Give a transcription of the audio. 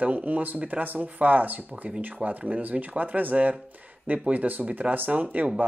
Então, uma subtração fácil, porque 24 menos 24 é zero. Depois da subtração, eu